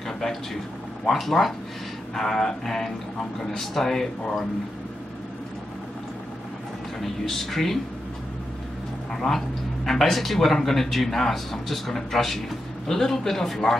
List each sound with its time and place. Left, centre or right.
1.0 s a man's voice: centre
7.0 s a man's voice: centre
9.1 s a man's voice: centre